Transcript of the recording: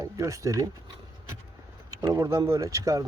Göstereyim. Bunu buradan böyle çıkardım.